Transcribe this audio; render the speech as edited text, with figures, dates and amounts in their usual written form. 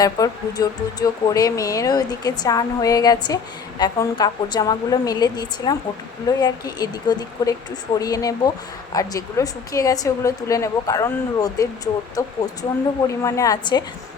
তারপর পুজো টুজো করে মেয়েরও ওইদিকে চান হয়ে গেছে। এখন কাপড় জামাগুলো মেলে দিয়েছিলাম, ওগুলোই আর কি এদিক ওদিক করে একটু সরিয়ে নেব, আর যেগুলো শুকিয়ে গেছে ওগুলো তুলে নেব, কারণ রোদের জোর তো প্রচণ্ড পরিমাণে আছে।